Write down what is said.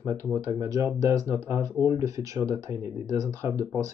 Matomo Tag Manager does not have all the features that I need. It doesn't have the